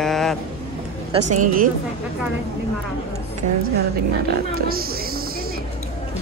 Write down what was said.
Terus sing iki? 50 kali 500. Kali 500.